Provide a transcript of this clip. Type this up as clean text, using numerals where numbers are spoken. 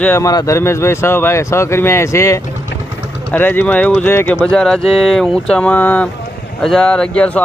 છે અમારા ધર્મેશભાઈ સહકર્મી છે. હરાજીમાં એવું છે કે બજાર આજે ઊંચામાં 1000 1100.